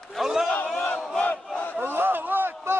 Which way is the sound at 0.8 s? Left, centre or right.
Left.